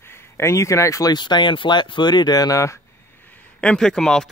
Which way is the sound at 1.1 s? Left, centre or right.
Left.